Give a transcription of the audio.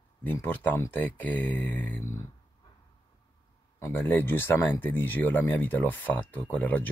L'importante è che, vabbè, lei giustamente dice: io la mia vita l'ho fatto, quella ragione.